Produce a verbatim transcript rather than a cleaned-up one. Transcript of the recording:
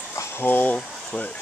A whole foot.